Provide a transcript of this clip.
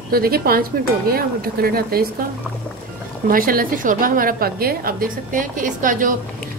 तो देखिए 5 मिनट हो गए हैं, अब ढक्कन हटाते हैं इसका। माशाल्लाह से शोरबा हमारा पक गया है। आप देख सकते हैं कि इसका जो